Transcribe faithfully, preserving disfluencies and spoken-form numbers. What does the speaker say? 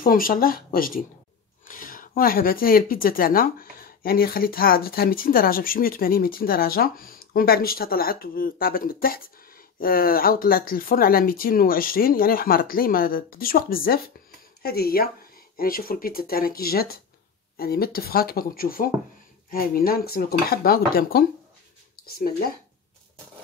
ان شاء الله واجدين. وحباباتي هي البيتزا تاعنا، يعني خليتها درتها مئتين درجه ماشي مية وثمانين، مئتين درجه، ومن بعد مشتها طلعت وطابت من تحت، آه عاود طلعت الفرن على مئتين وعشرين، يعني حمرت لي ما تديش وقت بزاف. هذه هي، يعني شوفوا البيتزا تاعنا كي جات، يعني متفخه كما راكم تشوفوا. هاي وينا نقسم لكم حبه قدامكم، بسم الله.